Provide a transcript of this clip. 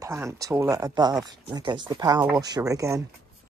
Plant taller above. There goes the power washer again.